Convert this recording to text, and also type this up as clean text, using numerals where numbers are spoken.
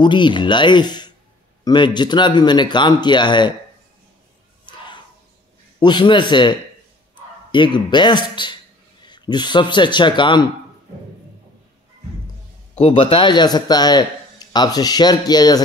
पूरी लाइफ में जितना भी मैंने काम किया है उसमें से एक बेस्ट, जो सबसे अच्छा काम को बताया जा सकता है, आपसे शेयर किया जा सकता।